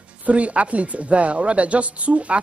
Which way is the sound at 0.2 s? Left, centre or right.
Right.